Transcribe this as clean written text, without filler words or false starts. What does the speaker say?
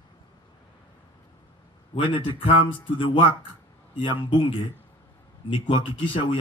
When it comes to the work ya mbunge ni kuhakikisha we